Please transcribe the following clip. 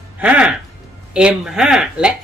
5 M5 และ